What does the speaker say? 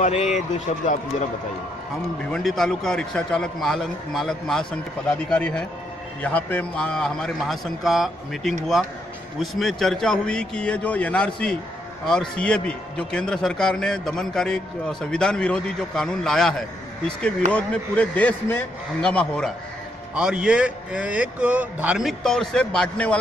वाले दो शब्द आप जरा बताइए। हम भिवंडी तालुका रिक्शा चालक मालक महासंघ के पदाधिकारी हैं। यहाँ पे हमारे महासंघ का मीटिंग हुआ, उसमें चर्चा हुई कि ये जो एनआरसी और सीएबी जो केंद्र सरकार ने दमनकारी संविधान विरोधी जो कानून लाया है, इसके विरोध में पूरे देश में हंगामा हो रहा है और ये एक धार्मिक तौर से बांटने वाला।